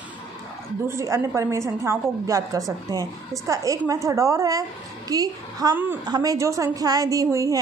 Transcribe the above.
दूसरी अन्य परिमेय संख्याओं को ज्ञात कर सकते हैं। इसका एक मेथड और है कि हमें जो संख्याएं दी हुई हैं।